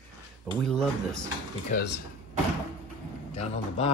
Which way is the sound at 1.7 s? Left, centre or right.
Left.